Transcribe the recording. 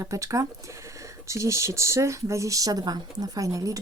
Czapeczka 33, 22. No fajne liczby.